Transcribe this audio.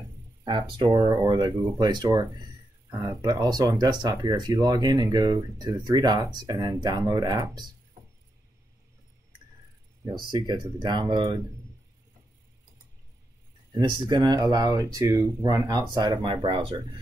App Store or the Google Play Store, but also on desktop here, if you log in and go to the three dots and then download apps, you'll see, get to the download. And this is going to allow it to run outside of my browser.